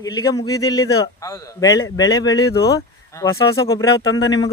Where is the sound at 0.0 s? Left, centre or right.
Centre.